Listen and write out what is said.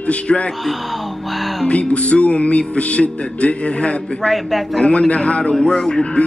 Distracted. Oh, wow. People suing me for shit that didn't happen. Right back to I wonder how the world would be.